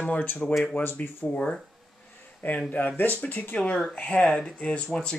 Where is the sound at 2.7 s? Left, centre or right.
Left.